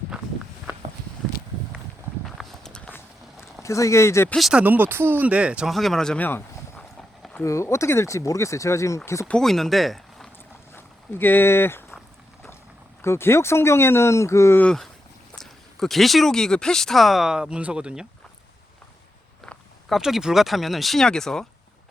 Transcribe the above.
그래서 이게 이제 페시타 넘버 2인데 정확하게 말하자면 어떻게 될지 모르겠어요. 제가 지금 계속 보고 있는데 이게 개역 성경에는 계시록이 페시타 문서거든요. 갑자기 불같으면은 신약에서.